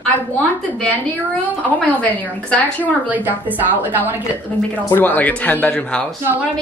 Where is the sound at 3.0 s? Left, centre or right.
Right.